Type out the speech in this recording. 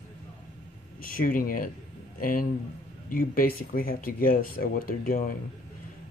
shooting it, and you basically have to guess at what they're doing.